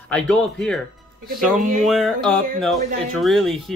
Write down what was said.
I go up here. Somewhere up, no, it's really here.